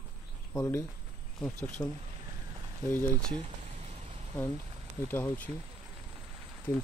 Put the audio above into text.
Already construction ହେଇଯାଇଛି। And ଏଇଟା ହେଉଛି।